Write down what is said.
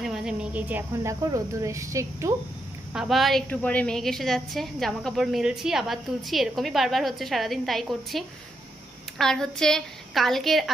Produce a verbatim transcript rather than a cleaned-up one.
মাঝে মেঘ, এই যে এখন দেখো রোদ্দুর এসছে একটু, আবার একটু পরে মেঘ এসে যাচ্ছে। জামা কাপড় মেলছি আবার তুলছি, এরকমই বারবার হচ্ছে, সারাদিন তাই করছি। আর হচ্ছে কালকের।